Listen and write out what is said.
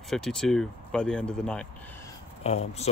52 by the end of the night. So.